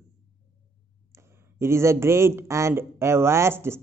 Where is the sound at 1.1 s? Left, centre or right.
Right.